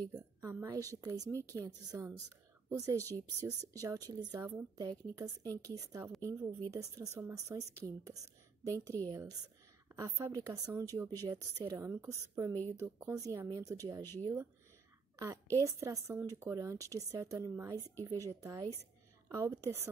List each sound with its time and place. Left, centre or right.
0.1 s a woman's voice: centre
15.5 s a woman's voice: centre